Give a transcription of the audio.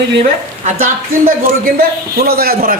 নিবে আর জাত চিনবে, গরু কিনবে, কোনো জায়গায় ধরা।